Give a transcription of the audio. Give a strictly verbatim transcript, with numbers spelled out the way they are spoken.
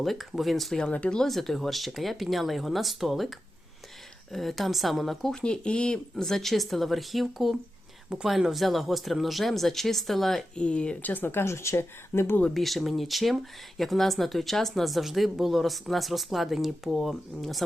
Бо він стояв на підлозі, той горщик, а я підняла його на столик, там само на кухні, і зачистила верхівку, буквально взяла гострим ножем, зачистила і, чесно кажучи, не було більше мені чим. Як в нас на той час, у нас завжди було, у нас розкладені по